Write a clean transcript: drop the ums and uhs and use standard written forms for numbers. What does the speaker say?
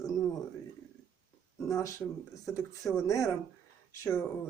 Ну, нашим селекціонерам, що.